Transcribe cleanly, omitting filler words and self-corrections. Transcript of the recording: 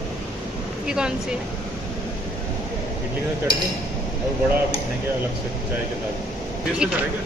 ये कौन सी है? इडली का चटनी और वड़ा अभी खाएंगे अलग से चाय के साथ। टेस्ट आ रहा है क्या?